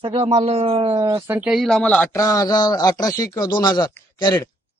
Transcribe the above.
सगळा माल संख्या येईल आम्हाला 18,000, 1800 किंवा 2000 कॅरेट.